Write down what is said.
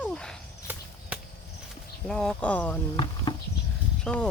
รอก่อน โซ่